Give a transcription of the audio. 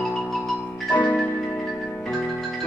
(no speech)